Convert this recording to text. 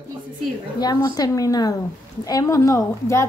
Y se sirve. Ya hemos terminado. Hemos no, ya.